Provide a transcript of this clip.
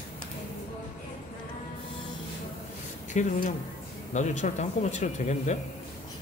걔들 그냥 나중에 칠할 때 한꺼번에 칠해도 되겠는데?